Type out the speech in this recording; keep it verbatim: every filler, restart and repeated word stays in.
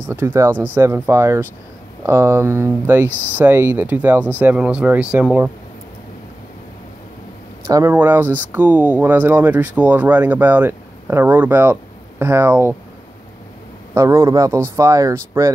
The two thousand seven fires. Um, they say that two thousand seven was very similar. I remember when I was in school, when I was in elementary school, I was writing about it, and I wrote about how I wrote about those fires spreading.